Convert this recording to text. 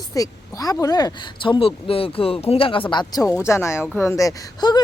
플라스틱 화분을 전부 그 공장 가서 맞춰 오잖아요. 그런데 흙을